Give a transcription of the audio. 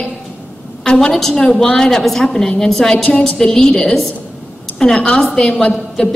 I wanted to know why that was happening, and so I turned to the leaders and I asked them what the